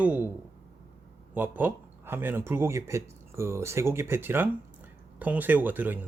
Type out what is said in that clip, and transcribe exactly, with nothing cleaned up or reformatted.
와퍼 하면은 불고기 패, 그 쇠고기 패티랑 통새우가 들어있는.